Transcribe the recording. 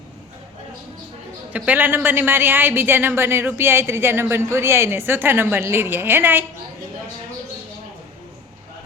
તો પહેલા નંબરની મારી આઈ, બીજા નંબરની રૂપિયા આઈ, ત્રીજા નંબરની પૂરી આઈ ને ચોથા નંબરની લીરી આઈ, હે ને આઈ?